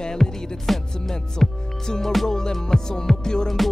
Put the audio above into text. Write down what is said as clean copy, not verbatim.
Melody that's sentimental to my role and my soul, my pure and gold.